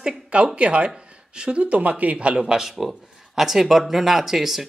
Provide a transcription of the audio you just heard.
কাউকে হয়, শুধু তোমাকেই ভালোবাসবো। আছে বর্ণনা আছে।